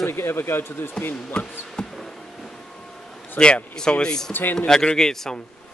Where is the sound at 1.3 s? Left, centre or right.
Centre.